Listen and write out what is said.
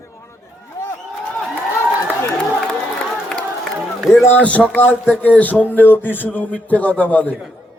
এরা সকাল থেকে সন্ধে অবধি শুধু মিথ্যে কথা বলে।